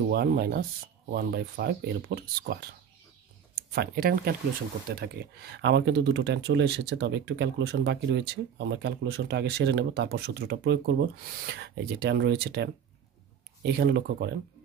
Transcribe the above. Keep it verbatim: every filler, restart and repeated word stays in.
One minus one by five এর উপর square. Fine, এটা এখন ক্যালকুলেশন করতে থাকে। আমার কিন্তু দুটো ট্যান চলে এসেছে, তবে একটু ক্যালকুলেশন বাকি রয়েছে। আমরা ক্যালকুলেশনটা আগে সেরে নেব, তারপর সূত্রটা প্রয়োগ করব। এই যে ট্যান রয়েছে, ট্যান এখানে লক্ষ্য করেন।